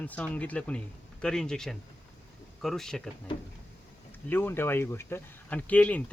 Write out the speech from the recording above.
सांगितलं कुणी कर इंजेक्शन, करूच शकत नाही तुम्ही. लिहून ठेवा ही गोष्ट आणि केली.